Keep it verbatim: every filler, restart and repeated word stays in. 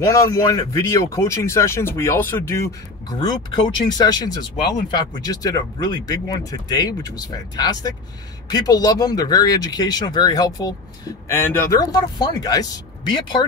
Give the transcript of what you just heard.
One-on-one video coaching sessions. We also do group coaching sessions as well. In fact, we just did a really big one today, which was fantastic. People love them. They're very educational, very helpful, and uh, they're a lot of fun, guys. Be a part.